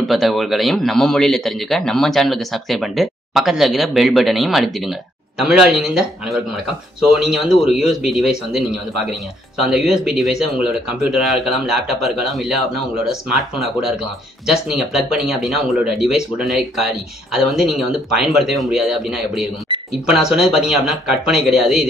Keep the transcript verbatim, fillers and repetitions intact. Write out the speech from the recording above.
தகவல்களையும் நம்ம மொழியில தெரிஞ்சுக்க நம்ம சேனலுக்கு சப்ஸ்கிரைப் பண்ணிட்டு பக்கத்தில் இருக்கிற பெல் பட்டனையும் அழுத்திடுங்க. தமிழால் இணைந்த அனைவருக்கும் வணக்கம். ஸோ நீங்கள் வந்து ஒரு யூஎஸ்பி டிவைஸ் வந்து நீங்கள் வந்து பார்க்குறீங்க. ஸோ அந்த யூஎஸ்பி டிவைஸை உங்களோட கம்ப்யூட்டராக இருக்கலாம், லேப்டாப்பாக இருக்கலாம், இல்லை அப்படின்னா உங்களோட ஸ்மார்ட் ஃபோனாக கூட இருக்கலாம். ஜஸ்ட் நீங்கள் ப்ளக் பண்ணீங்க அப்படின்னா உங்களோட டிவைஸ் உடனே காலி. அதை வந்து நீங்கள் வந்து பயன்படுத்தவே முடியாது அப்படின்னா எப்படி இருக்கும்? இப்போ நான் சொன்னது பார்த்தீங்க அப்படின்னா கற்பனை கிடையாது. இது.